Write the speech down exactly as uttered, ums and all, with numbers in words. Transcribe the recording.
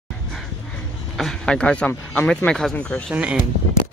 Uh, hi guys, um, I'm with my cousin Christian, and.